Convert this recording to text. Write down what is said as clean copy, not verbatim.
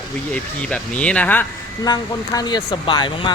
VIP แบบนี้นะฮะ นั่งค่อนข้างที่จะสบายมากๆ